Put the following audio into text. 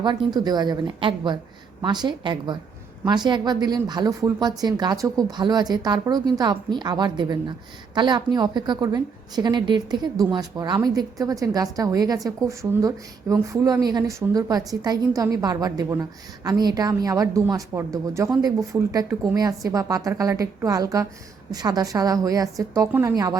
কিন্তু দেওয়া যাবে না, একবার মাসে একবার, মাসে একবার দিলেন, ভালো ফুল পাচ্ছেন, গাছও খুব ভালো আছে, তারপরেও কিন্তু আপনি আবার দেবেন না। তাহলে আপনি অপেক্ষা করবেন সেখানে 1.5 থেকে 2 মাস পর। আমি দেখতে পাচ্ছেন গাছটা হয়ে গেছে খুব সুন্দর এবং ফুলও আমি এখানে সুন্দর পাচ্ছি, তাই কিন্তু আমি বারবার দেবো না। আমি আবার 2 মাস পর দেবো। যখন দেখবো ফুলটা একটু কমে আসছে বা পাতার কালারটা একটু হালকা সাদা সাদা হয়ে আসছে, তখন আমি আবার।